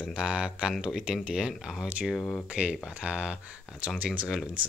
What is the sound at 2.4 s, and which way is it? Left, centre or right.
Speech, right.